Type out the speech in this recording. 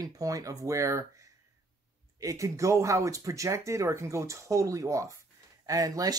Point of where it could go how it's projected or it can go totally off. And last